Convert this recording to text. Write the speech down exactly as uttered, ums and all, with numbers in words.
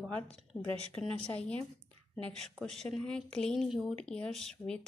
बाद ब्रश करना चाहिए। नेक्स्ट क्वेश्चन है, clean your ears with.